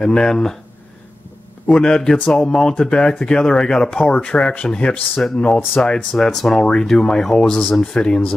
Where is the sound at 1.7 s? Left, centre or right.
Centre.